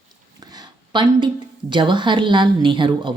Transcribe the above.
Pandit Jawaharlal Nehru.